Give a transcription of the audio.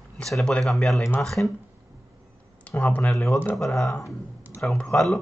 Se le puede cambiar la imagen. Vamos a ponerle otra para comprobarlo.